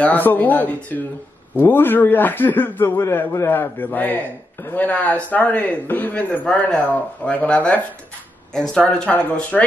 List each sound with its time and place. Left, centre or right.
0.0 s a man's voice: left